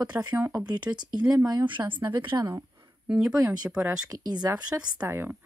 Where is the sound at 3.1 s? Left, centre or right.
Centre.